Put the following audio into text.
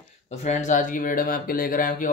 तो फ्रेंड्स, आज की वीडियो में आपके लेकर आया हूँ कि।